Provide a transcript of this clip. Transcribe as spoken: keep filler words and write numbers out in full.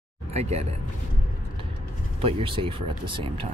I get it. But you're safer at the same time.